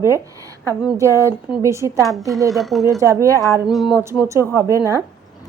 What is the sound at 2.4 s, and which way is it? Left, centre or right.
Speech, centre.